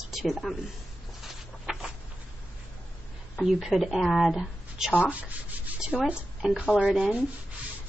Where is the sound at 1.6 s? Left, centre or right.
Centre.